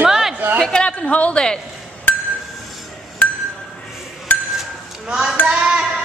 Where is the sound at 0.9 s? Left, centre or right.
Left.